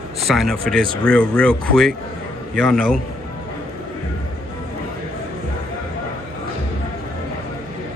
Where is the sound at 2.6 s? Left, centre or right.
Centre.